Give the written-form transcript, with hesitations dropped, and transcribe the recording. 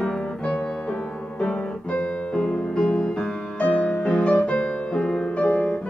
(no speech)